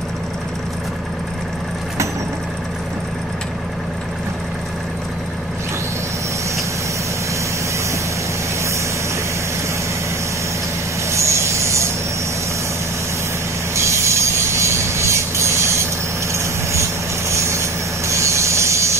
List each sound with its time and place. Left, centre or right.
11.1 s vehicle: right
13.7 s train: right
17.3 s train: right